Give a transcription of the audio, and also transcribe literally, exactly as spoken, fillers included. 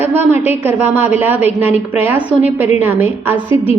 માટે કરવામાં આવેલા વૈજ્ઞાનિક પ્રયાસોને પરિણામે આ સિદ્ધિ.